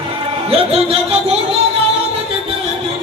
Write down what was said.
हे तुझ्या बघून.